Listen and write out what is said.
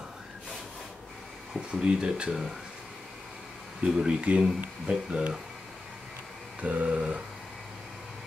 Hopefully that he will regain back the.